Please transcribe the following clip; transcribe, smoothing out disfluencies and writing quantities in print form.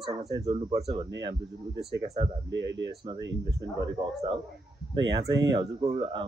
चाहिँ जोड्नुपर्छ भन्ने हाम्रो जुन उद्देश्यका साथ हामीले अहिले यसमा चाहिँ इन्भेस्टमेन्ट गरेको अवस्था हो। र यहाँ चाहिँ हजुरको।